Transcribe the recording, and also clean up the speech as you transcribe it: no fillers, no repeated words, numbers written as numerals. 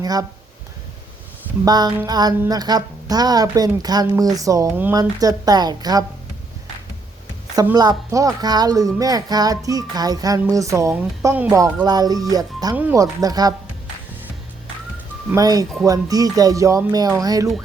ครับ บางอันนะครับ ถ้าเป็นคันมือสองมันจะแตกครับ สำหรับพ่อค้าหรือแม่ค้าที่ขายคันมือสองต้องบอกรายละเอียดทั้งหมดนะครับ ไม่ควรที่จะย้อมแมวให้ลูก